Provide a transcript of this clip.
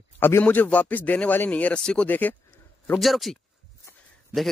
अब ये मुझे वापस देने वाली नहीं है रस्सी को, देखे रुक जा रुक्सी, देखे।